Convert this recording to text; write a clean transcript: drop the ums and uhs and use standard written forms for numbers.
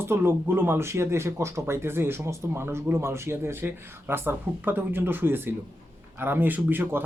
লোকগুলো মালয়েশিয়াতে এসে কষ্ট পাইতেছে, এই সমস্ত মানুষগুলো মালয়েশিয়াতে এসে রাস্তার ফুটপাতে পর্যন্ত শুয়েছিল। আর আমি এসব বিষয়ে কথা